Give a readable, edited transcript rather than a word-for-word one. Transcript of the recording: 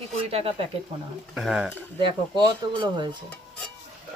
20 টাকা প্যাকেট মনে হয়। হ্যাঁ। দেখো কতগুলো হয়েছে।